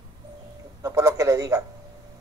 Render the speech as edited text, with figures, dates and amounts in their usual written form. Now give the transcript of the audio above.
No por lo que le digan.